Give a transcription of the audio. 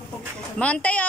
Mangan tayo.